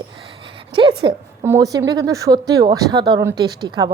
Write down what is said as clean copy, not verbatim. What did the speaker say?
ঠিক আছে। মৌসুমটি কিন্তু সত্যিই অসাধারণ টেস্টি খাবার।